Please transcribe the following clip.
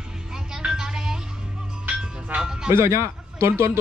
Bây giờ nhá, Tuấn.